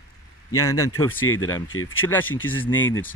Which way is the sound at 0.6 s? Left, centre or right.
Centre.